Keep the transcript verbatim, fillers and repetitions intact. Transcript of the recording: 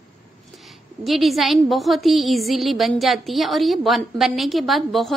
ये डिज़ाइन बहुत ही इजीली बन जाती है और ये बन, बनने के बाद बहुत।